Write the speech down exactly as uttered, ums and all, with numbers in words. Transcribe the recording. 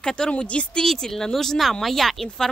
Которому действительно нужна моя информация.